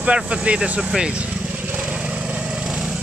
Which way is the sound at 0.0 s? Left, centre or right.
Right.